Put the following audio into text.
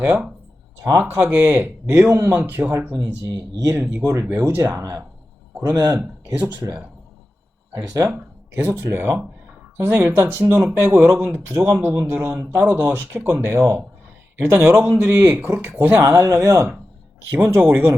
정확하게 내용만 기억할 뿐이지 이거를 외우질 않아요. 그러면 계속 틀려요. 알겠어요? 계속 틀려요. 선생님 일단 진도는 빼고 여러분들 부족한 부분들은 따로 더 시킬 건데요. 일단 여러분들이 그렇게 고생 안 하려면 기본적으로 이거는